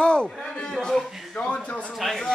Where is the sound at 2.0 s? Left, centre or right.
Centre.